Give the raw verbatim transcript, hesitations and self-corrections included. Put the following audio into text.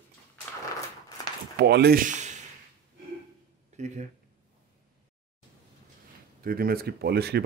Polish ठीक है। तो यदि मैं इसकी पॉलिश की।